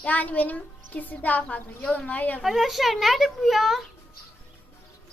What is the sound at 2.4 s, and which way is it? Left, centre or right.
Speech, centre.